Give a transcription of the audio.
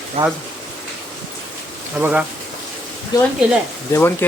आज हा बघा. जेवण केलंय. जेवण.